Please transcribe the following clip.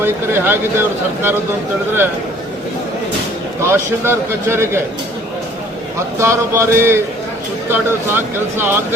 ವೈಖರಿ ಹೇಗಿದೆ ಅವ್ರ ಸರ್ಕಾರದ್ದು ಅಂತ ಹೇಳಿದ್ರೆ, ತಹಶೀಲ್ದಾರ್ ಕಚೇರಿಗೆ ಹತ್ತಾರು ಬಾರಿ ಸುತ್ತಾಡೋ ಸಹ ಕೆಲಸ ಆಗದೆ.